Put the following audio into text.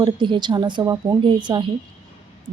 वरती हे छान असं वाफवून घ्यायचं आहे.